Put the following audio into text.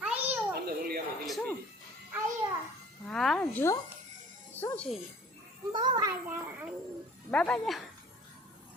શું? હા, જો, શું છે? બાબા.